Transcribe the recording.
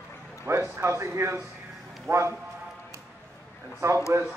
West Khasi Hills 1 and South West